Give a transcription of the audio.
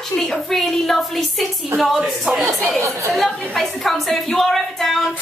Actually a really lovely city, nod, Tom, it is. It's a lovely place to come, so if you are ever down